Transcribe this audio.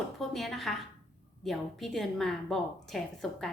พวกนี้นะคะ เดี๋ยวพี่เดือนมาบอกแชร์ประสบการณ์